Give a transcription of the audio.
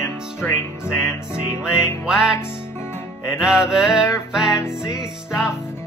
Strings and sealing wax and other fancy stuff.